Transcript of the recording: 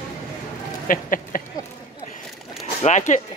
Like it?